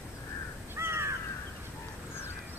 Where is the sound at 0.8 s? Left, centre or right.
Right.